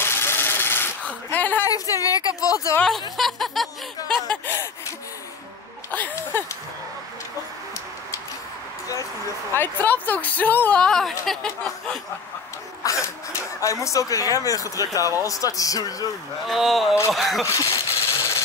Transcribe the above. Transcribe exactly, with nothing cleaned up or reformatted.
En hij heeft hem weer kapot hoor. Hij trapt ook zo hard. Hij moest ook een rem ingedrukt hebben, anders start hij sowieso niet. Oh.